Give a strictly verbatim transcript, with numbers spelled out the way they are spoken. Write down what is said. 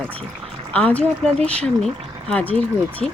আছি। আজও আপনাদের সামনে হাজির হয়েছি।